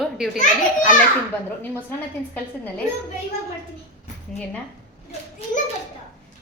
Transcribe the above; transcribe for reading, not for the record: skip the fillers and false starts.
ಡ್ಯೂಟಿನಲ್ಲಿ ಅಲ್ಲೇ ತಿಂದು ಬಂದರು. ನಿಮ್ಮ ಮೊಸರನ್ನ ತಿನ್ಸ್ ಕಳ್ಸಿದ್ನಲ್ಲಿ. ಇವಾಗ ಮಾಡ್ತೀನಿ. ಹಿಂಗೇನ? ಇನ್ನೂ ಬರ್ತಾ.